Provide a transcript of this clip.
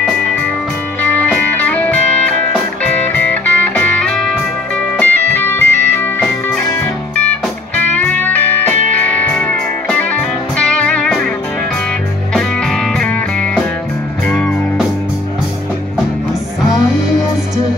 I saw you yesterday.